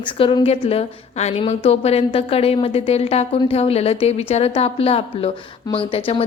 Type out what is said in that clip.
Mix करून घेतलं आणि मग तोपर्यंत कढईमध्ये तेल टाकून ठेवलेलं, ते बिचारं तापलं आपलं. मग त्याच्यामध्ये.